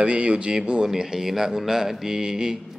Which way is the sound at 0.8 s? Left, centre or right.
Centre.